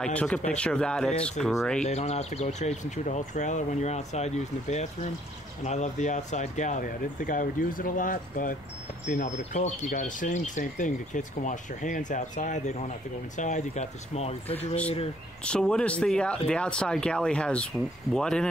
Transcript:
I took a picture of that. It's great. They don't have to go traipsing through the whole trailer when you're outside using the bathroom. And I love the outside galley. I didn't think I would use it a lot, but being able to cook, you got a sink, same thing. The kids can wash their hands outside. They don't have to go inside. You got the small refrigerator. So what is the outside galley has what in